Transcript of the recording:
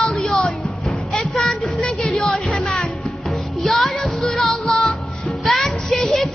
Ağlıyor. Efendisine geliyor hemen. Ya Resulallah, ben şehit.